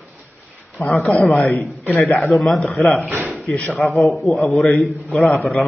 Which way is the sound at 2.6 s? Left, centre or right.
Left.